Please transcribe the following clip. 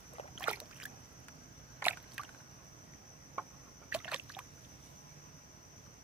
(no speech)